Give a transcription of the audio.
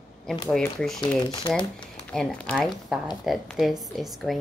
Employee Appreciation, and I thought that this is going